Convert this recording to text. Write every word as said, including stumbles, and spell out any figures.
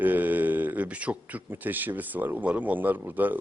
Ee, ve birçok Türk müteşebbisi var. Umarım onlar burada.